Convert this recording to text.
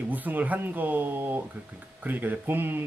우승을 한 거, 그러니까 이제 봄.